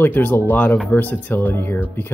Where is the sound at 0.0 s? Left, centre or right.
Left.